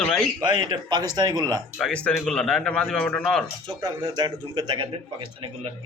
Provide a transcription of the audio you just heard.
ভাই? ভাই, এটা পাকিস্তানি গোল্লা। পাকিস্তানি গোল্লা। ডানটা মাদি, বাবাটা নর। চোখটা একটা ঝুমকে দেখা দেন পাকিস্তানি গোল্লা।